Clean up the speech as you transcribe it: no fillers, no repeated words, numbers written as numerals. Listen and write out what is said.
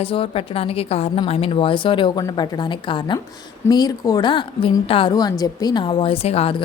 Voice over పెట్టడానికి కారణం, I mean voice over ఇవ్వకుండా పెట్టడానికి కారణం, మీరు కూడా వింటారు అని చెప్పి, నా వాయిసే కాదు.